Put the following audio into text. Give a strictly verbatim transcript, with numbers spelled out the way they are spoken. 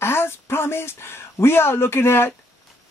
As promised, we are looking at